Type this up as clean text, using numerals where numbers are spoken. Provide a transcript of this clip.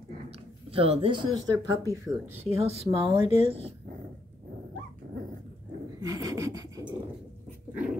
So this is their puppy food. See how small it is?